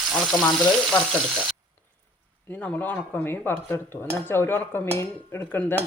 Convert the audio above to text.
ഉണക്കമാന്തൾ വറുത്തെടുക്കുക. ഇനി നമ്മൾ ഉണക്കമീൻ വറുത്തെടുത്തു. എന്ന് വെച്ചാൽ ഒരു ഉണക്കമീൻ എടുക്കുന്നത്.